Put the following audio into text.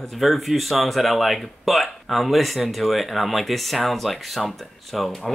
There's very few songs that I like, but I'm listening to it and I'm like, this sounds like something. So I